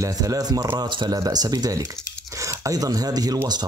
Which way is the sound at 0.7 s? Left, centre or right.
Right.